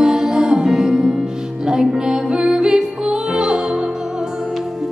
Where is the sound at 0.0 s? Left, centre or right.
Centre.